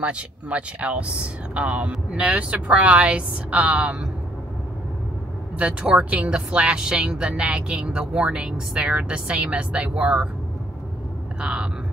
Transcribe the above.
Much, much else. No surprise, the torquing, the flashing, the nagging, the warnings, they're the same as they were.